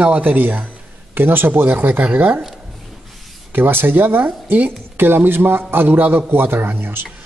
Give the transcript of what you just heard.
Una batería que no se puede recargar, que va sellada y que la misma ha durado 4 años.